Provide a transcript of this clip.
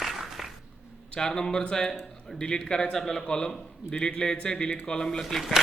4 नंबरचा आहे, डिलीट करायचा आपल्याला कॉलम. डिलीटला यायचं आहे, डिलीट कॉलमला क्लिक करायचं.